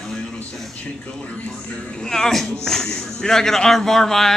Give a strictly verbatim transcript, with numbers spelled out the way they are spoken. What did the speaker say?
No. You're not gonna armbar my